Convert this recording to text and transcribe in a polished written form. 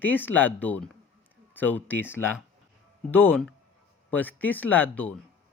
30ला 2, 34ला 2, 35ला 2.